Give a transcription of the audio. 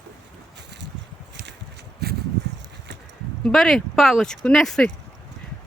Бери паличку, неси.